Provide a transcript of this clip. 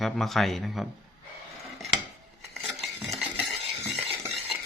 ครับมาไข่นะครับ